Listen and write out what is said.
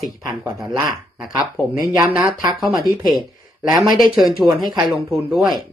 4,000 กว่าดอลลาร์นะครับ ผมเน้นย้ำนะ ทักเข้ามาที่เพจ และไม่ได้เชิญชวนให้ใครลงทุนด้วย